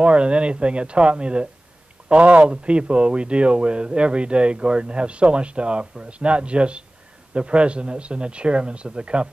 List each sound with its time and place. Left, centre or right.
0.0 s speech: right